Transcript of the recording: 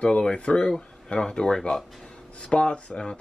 All the way through. I don't have to worry about spots. I don't have